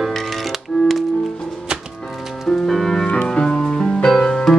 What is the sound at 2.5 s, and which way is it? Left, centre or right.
Music, centre.